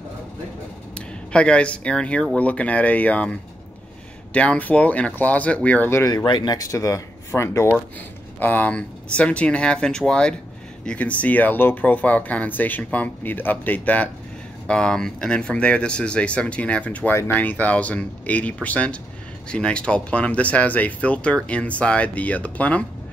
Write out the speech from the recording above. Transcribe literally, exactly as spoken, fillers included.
Hi guys, Aaron here. We're looking at a um, downflow in a closet. We are literally right next to the front door. Um, seventeen and a half inch wide. You can see a low profile condensation pump. Need to update that. Um, and then from there, this is a seventeen and a half inch wide, ninety thousand eighty percent. See nice tall plenum. This has a filter inside the, uh, the plenum.